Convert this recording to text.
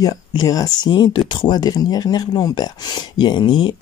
Les racines de trois derniers nerfs lombaires، يعني.